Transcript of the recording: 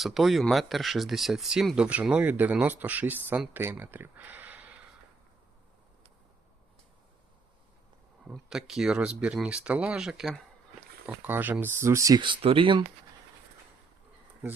Висотою 1,67 м, довжиною 96 см. Ось такі розбірні стелажики. Покажемо з усіх сторін.